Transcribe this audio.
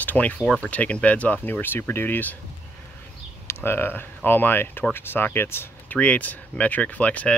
24 for taking beds off newer Super Duties. All my Torx sockets, 3/8 metric flex head.